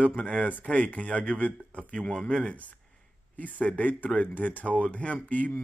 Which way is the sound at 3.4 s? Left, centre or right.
Left.